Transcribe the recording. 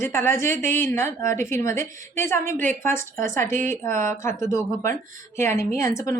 त्याला जे देईन ना टिफिनमध्ये, तेच आम्ही ब्रेकफास्टसाठी खातो दोघं पण, हे आणि मी. यांचं पण.